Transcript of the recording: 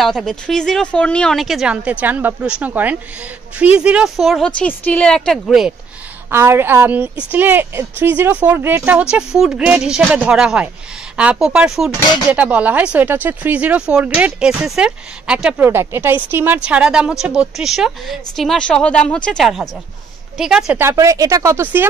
দেওয়া থাকবে। 304 নিয়ে অনেকে জানতে চান বা প্রশ্ন করেন। 304 হচ্ছে স্টিলের একটা গ্রেড, আর স্টিলের 304 গ্রেডটা হচ্ছে ফুড গ্রেড হিসেবে ধরা হয়, proper food grade যেটা বলা হয়। সো এটা হচ্ছে 304 গ্রেড SS এর একটা প্রোডাক্ট। এটা স্টিমার ছাড়া দাম হচ্ছে 3200, স্টিমার সহ দাম হচ্ছে 4000, ঠিক আছে। তারপরে এটা কত সিএম?